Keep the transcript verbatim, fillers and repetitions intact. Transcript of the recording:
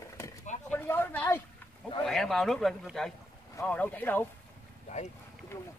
Đâu có đi vô mày. Múc mẹ bao nước lên cũng được trời. Ờ đâu chảy đâu. Chảy. Luôn nè.